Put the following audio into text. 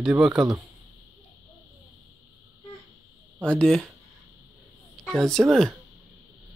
Hadi bakalım. Hadi. Gelsene.